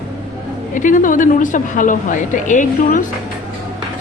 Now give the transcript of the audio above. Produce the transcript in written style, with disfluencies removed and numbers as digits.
এটা কিন্তু ওদের নুডলসটা ভালো হয়, এটা এগ নুডলস।